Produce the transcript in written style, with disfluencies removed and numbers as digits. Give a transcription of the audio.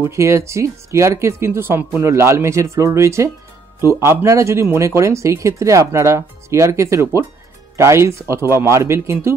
উঠে যাচ্ছি। স্টেয়ারকেস কিন্তু সম্পূর্ণ লাল মেঝের ফ্লোর রয়েছে। তো আপনারা যদি মনে করেন সেই ক্ষেত্রে আপনারা স্টেয়ারকেসের ওপর টাইলস অথবা মার্বেল কিন্তু